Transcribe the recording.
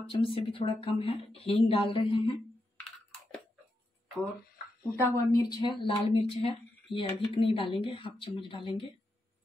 चम्मच से भी थोड़ा कम है, हींग डाल रहे हैं। और कूटा हुआ मिर्च है, लाल मिर्च है, ये अधिक नहीं डालेंगे, हाफ चम्मच डालेंगे।